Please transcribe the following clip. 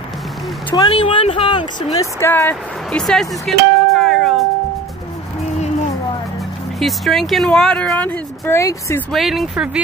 21 honks from this guy. He says he's gonna go viral. He's drinking water on his breaks. He's waiting for